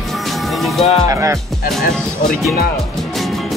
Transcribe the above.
Ini juga RS original.